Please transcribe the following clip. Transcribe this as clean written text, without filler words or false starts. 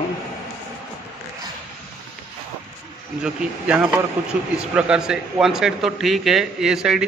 जो कि यहाँ पर कुछ इस प्रकार से वन साइड तो ठीक है, ये साइड।